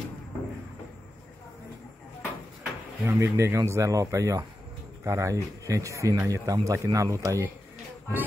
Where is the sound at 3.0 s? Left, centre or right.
Right.